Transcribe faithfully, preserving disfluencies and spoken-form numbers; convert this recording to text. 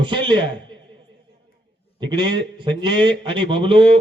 कौशल्य आहे. तिकडे संजय आणि बबलू.